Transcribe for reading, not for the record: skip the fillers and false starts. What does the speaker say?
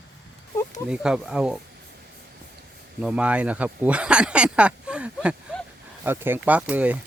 นี่ครับ เอาหน่อไม้นะครับ กลัว เอาแข็งปักเลย